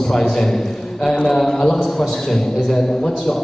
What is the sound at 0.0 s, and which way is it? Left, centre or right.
A man's voice, centre.